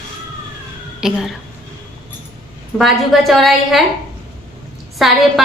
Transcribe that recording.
11। बाजू का चौड़ाई है 5.5।